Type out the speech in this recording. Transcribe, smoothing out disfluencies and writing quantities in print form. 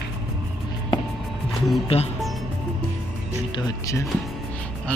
ভিউটা এটা হচ্ছে। আর।